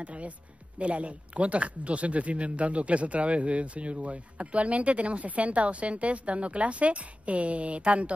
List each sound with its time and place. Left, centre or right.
0.0 s speech: right